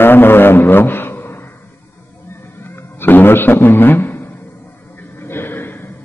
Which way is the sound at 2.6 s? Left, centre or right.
Left.